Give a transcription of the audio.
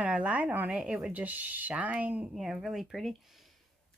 Our light on it, it would just shine, you know, really pretty.